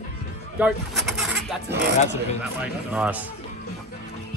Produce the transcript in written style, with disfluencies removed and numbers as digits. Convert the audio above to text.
Go. That's a pin. That's a pin. That way. Nice.